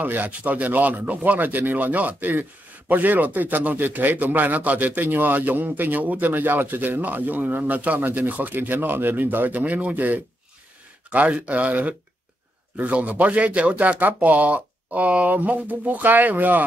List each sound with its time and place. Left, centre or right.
0.0 s speech: right